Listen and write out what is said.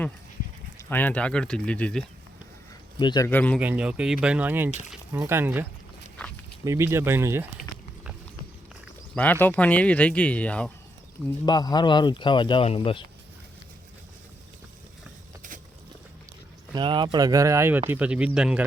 અહીંયાથી આગળથી જ લીધી હતી. બે ચાર ઘર મૂકીને જાઓ કે એ ભાઈનું અહીંયા જ મકાન છે, એ બીજા ભાઈનું છે. આ તોફાની એવી થઈ ગઈ છે. હા બા, સારું સારું જ ખાવા જવાનું બસ. આપણા ઘરે આવી હતી પછી બિદ્દાન ઘરે.